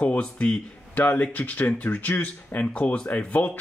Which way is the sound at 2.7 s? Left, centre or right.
Left.